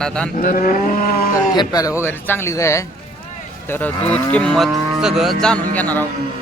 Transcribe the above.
अंतर तर ठेप्याला वगैरे चांगली गाय आहे. तर दूध, किंमत सगळं जाणून घेणार आहोत.